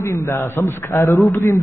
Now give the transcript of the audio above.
ಸಂಸ್ಕಾರ ರೂಪದಿಂದ.